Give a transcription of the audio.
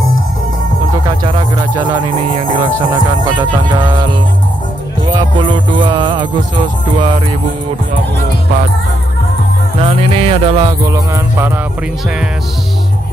Untuk acara gerak jalan ini yang dilaksanakan pada tanggal 22 Agustus 2024. Dan ini adalah golongan para princess.